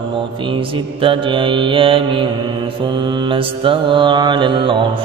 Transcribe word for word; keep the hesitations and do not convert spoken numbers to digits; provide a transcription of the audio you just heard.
في ستة أيام ثم استوى على العرش.